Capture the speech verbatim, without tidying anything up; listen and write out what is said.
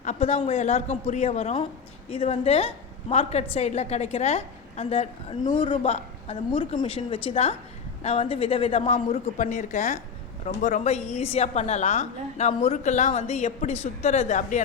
அப்போ தான் உங்கள் எல்லாருக்கும் புரிய வரும். இது வந்து மார்க்கெட் சைடில் கிடைக்கிற அந்த நூறுரூபா அந்த முறுக்கு மிஷின் வச்சு தான் நான் வந்து விதவிதமாக முறுக்கு பண்ணியிருக்கேன். ரொம்ப ரொம்ப ஈஸியாக பண்ணலாம். நான் முறுக்கெல்லாம் வந்து எப்படி சுற்றுறது அப்படி.